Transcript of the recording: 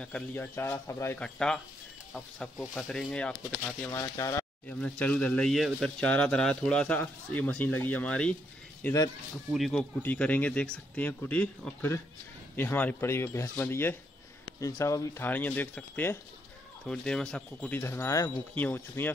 कर लिया चारा सबरा इकट्ठा, अब सबको कतरेंगे। आपको दिखाते हैं हमारा चारा। ये हमने चरू धर ली है, उधर चारा धरा है थोड़ा सा। ये मशीन लगी है हमारी, इधर पूरी को कुटी करेंगे, देख सकते हैं कुटी। और फिर ये हमारी पड़ी हुई भैंस बंधी है, इन सब अभी ठाड़ियाँ देख सकते हैं। थोड़ी देर में सबको कुटी धरना है, भूखियाँ हो चुकी हैं।